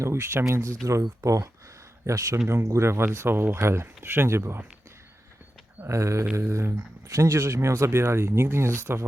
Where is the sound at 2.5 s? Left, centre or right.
Right.